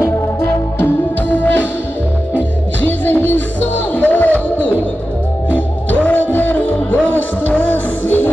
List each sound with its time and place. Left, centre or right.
1.3 s music: left
2.8 s music: left
5.9 s music: left